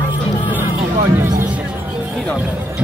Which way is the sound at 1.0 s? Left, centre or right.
Right.